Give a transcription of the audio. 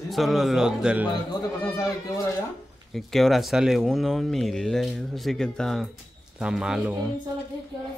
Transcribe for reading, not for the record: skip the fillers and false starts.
Solo los del... Para que otra persona sabe qué hora ya. ¿Qué hora sale uno? Mil, eso sí que está malo. Solo qué hora.